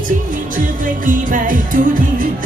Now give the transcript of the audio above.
经营只会一败涂地。